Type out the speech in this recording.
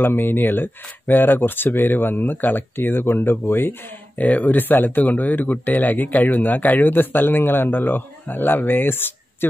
മീനുകൾ വേറെ കുറച്ച് പേര് വന്ന് കളക്ട് ചെയ്ത് കൊണ്ടുപോയി ഒരു സ്ഥലത്ത് കൊണ്ടുപോയി ഒരു കുട്ടയിലാക്കി കഴുകുന്നു. ആ കഴുകുന്ന സ്ഥലം നിങ്ങൾ കണ്ടല്ലോ, നല്ല വേസ്റ്റ്.